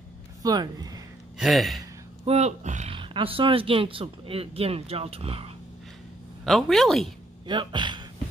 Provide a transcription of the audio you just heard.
Funny. Well, our son is getting a job tomorrow. Oh, really? Yep.